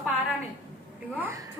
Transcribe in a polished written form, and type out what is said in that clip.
పారాని ఇగో.